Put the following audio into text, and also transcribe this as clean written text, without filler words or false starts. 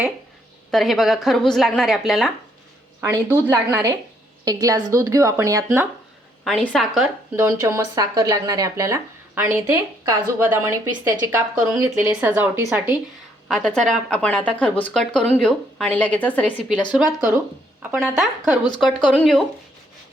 तर हे बघा, खरबूज लागणार आहे आपल्याला आणि दूध लागणार आहे. एक ग्लास दूध घेऊ आपण यातनं आणि साखर, 2 चम्मच साखर लागणार आहे आपल्याला. आणि इथे काजू, बदाम आणि पिस्त्याचे काप करून घेतलेले सजावटीसाठी. आता चला, आपण आता खरबूज कट करून घेऊ आणि लगेचच रेसिपीला सुरुवात करू. आपण आता खरबूज कट करून घेऊ.